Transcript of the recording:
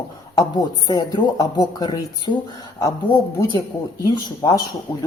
Або цедру, або корицю, або будь-яку іншу вашу улюблену.